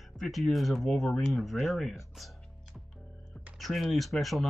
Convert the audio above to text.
50 Years of Wolverine variant. Trinity Special.